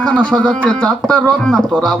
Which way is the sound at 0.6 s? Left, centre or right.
Centre.